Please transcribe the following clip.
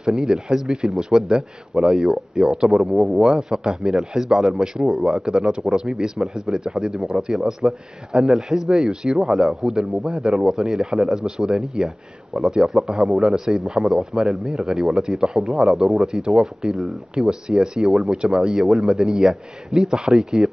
الفني للحزب في المسودة، ولا يعتبر موافقة من الحزب على المشروع. وأكد الناطق الرسمي باسم الحزب الاتحادي الديمقراطي الأصل أن الحزب يسير على هدى المبادرة الوطنية لحل الأزمة السودانية والتي أطلقها مولانا السيد محمد عثمان الميرغني، والتي تحض على ضرورة توافق القوى السياسية والمجتمعية والمدنية لتحريك.